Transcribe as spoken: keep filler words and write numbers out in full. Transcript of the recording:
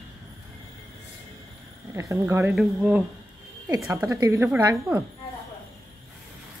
এখন ঘরে ঢুকবো। এই ছাতাটা টেবিলের উপর রাখবো।